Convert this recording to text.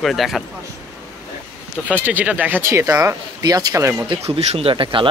করে দেখান। তো ফার্স্টে যেটা দেখাচ্ছি এটা পেঁয়াজ কালারের মধ্যে, খুবই সুন্দর একটা কালার।